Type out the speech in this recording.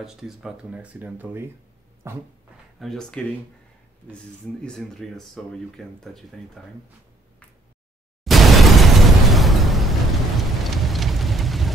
Touch this button accidentally. I'm just kidding. This isn't real, so you can touch it anytime.